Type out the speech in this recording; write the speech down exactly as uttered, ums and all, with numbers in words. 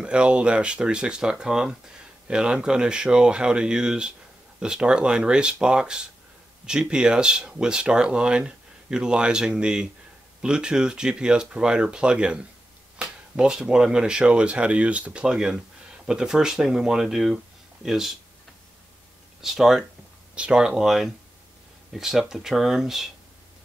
L dash thirty-six dot com, and I'm going to show how to use the Startline Racebox G P S with Startline utilizing the Bluetooth G P S Provider plugin. Most of what I'm going to show is how to use the plugin, but the first thing we want to do is start Startline, accept the terms.